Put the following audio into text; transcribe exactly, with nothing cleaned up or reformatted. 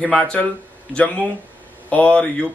हिमाचल, जम्मू और यूपी।